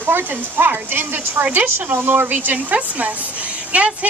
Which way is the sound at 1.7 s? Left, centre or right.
Right.